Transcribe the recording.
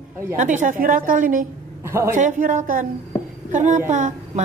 Oh, iya, nanti saya viralkan ini. Oh, saya viralkan. Karena apa?